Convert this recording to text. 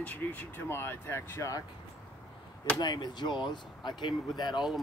Introduce you to my attack shark. His name is Jaws. I came up with that all on